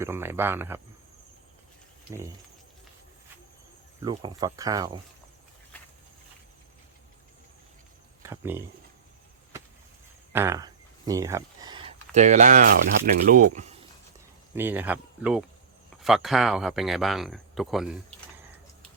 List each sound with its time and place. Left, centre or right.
0.0 s speech: centre
2.1 s speech: centre
4.0 s speech: centre
8.2 s speech: centre
10.3 s a sound: centre
13.2 s speech: centre
14.5 s speech: centre